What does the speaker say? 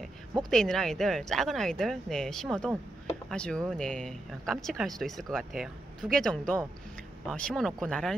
목대 있는 아이들, 작은 아이들, 네, 심어도 아주, 네, 깜찍할 수도 있을 것 같아요. 두 개 정도 심어놓고 나란히.